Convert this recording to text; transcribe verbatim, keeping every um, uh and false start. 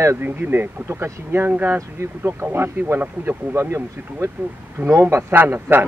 Zingine kutoka Shinyanga, sijui kutoka wapi, wanakuja kuvamia msitu wetu. Tunaomba sana sana.